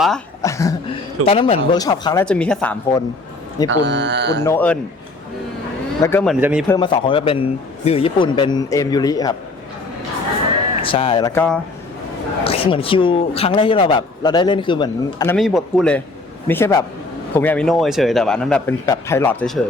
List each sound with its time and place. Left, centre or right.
0.0 s a sound: centre
1.2 s a man's voice: centre
3.7 s speech: right
4.4 s a man's voice: centre
6.0 s a man's voice: centre
6.4 s a man's voice: centre
6.7 s a man's voice: centre
10.8 s a man's voice: centre
12.5 s a man's voice: centre
15.4 s a man's voice: centre